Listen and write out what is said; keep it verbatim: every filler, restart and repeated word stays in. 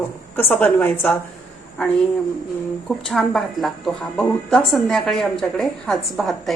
कसा बनवायचा आणि खूप छान भात लागतो हा. बहुधा संध्याकाळी आमच्याकडे हाच भात तयार.